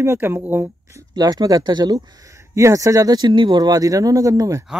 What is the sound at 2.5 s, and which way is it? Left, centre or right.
Speech, right.